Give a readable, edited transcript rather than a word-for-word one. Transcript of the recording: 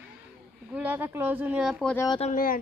గుడి అయితే క్లోజ్ ఉంది కదా, పోతే పోతాం లేదంటే.